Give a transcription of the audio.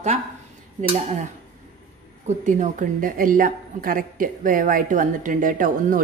ഇതെല്ലാം കുത്തി നോക്കുന്നുണ്ട്, എല്ലാം കറക്റ്റ് വേവായിട്ട് വന്നിട്ടുണ്ട് കേട്ടോ. ഒന്നും.